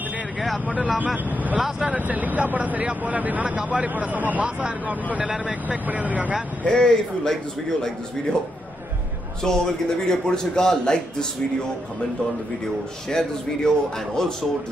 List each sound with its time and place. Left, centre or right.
0.9 s a man's voice: right
3.9 s speech: right
6.6 s speech: centre
9.4 s speech: centre
13.1 s speech: centre